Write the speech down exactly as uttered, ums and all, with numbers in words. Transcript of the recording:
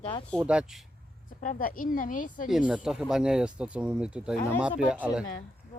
Udać. Co prawda inne miejsce niż... Inne, to chyba nie jest to, co mamy tutaj na mapie, ale Zobaczymy, bo